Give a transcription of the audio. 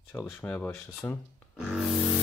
Çalışmaya başlasın.